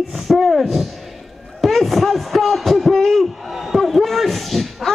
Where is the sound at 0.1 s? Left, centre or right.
Centre.